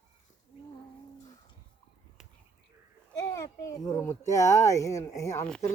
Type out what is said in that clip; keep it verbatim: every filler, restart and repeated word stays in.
ಇವ್ರ ಮುತ್ಯ ಹಿಂಗೆ ಹಿಂಗೆ ಅಂತರ.